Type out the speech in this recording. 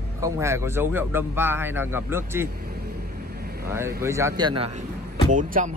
Không hề có dấu hiệu đâm va hay là ngập nước chi. Đấy, với giá tiền là 400.